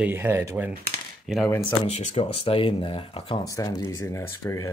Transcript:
head when, you know, when something's just got to stay in there. I can't stand using a screw head.